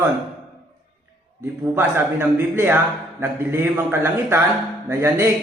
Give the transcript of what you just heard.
Di po ba sabi ng Biblia, nagdilim ang kalangitan, nayanig.